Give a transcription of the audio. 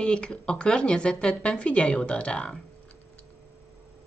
A környezetedben figyelj oda rá!